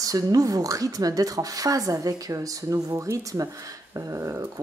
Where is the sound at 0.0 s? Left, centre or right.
Right.